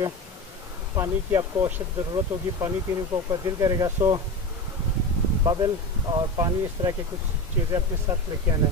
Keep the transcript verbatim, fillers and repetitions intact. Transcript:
पानी की आपको अशद ज़रूरत होगी, पानी पीने को आपका दिल करेगा। सो बबल और पानी, इस तरह की कुछ चीज़ें अपने साथ लेके आना है।